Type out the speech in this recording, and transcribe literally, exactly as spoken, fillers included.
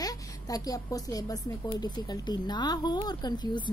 ताकि आपको सिलेबस में कोई डिफिकल्टी ना हो और कंफ्यूज।